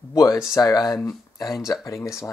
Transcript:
wood, so I ended up putting this line.